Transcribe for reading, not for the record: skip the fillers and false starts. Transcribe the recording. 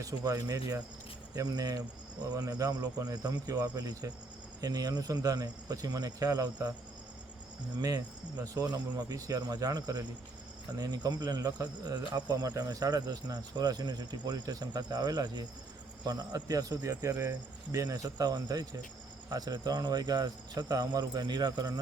સુભાઈ મેરિયા એમને અને ગામ લોકોને ધમકીઓ આપેલી છે. એની અનુસંધાને પછી મને ખ્યાલ આવતા મેં 100 નંબરમાં પીસીઆરમાં જાણ કરેલી અને એની કમ્પ્લેન આપવા માટે અમે 10:30ના સૌરાષ્ટ્ર university police station ખાતે આવેલા છીએ. પણ અત્યાર સુધી, અત્યારે 2:57 થઈ છે, આશરે 3 વાગ્યા છતાં અમારું કાંઈ નિરાકરણ.